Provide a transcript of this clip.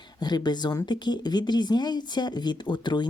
Гриби-зонтики відрізняються від отруйних.